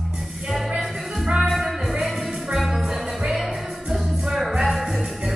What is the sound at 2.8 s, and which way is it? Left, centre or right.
Music, centre.